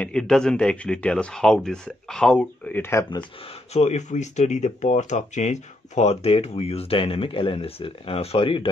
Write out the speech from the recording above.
It doesn't actually tell us how it happens. So if we study the path of change, for that we use dynamic analysis.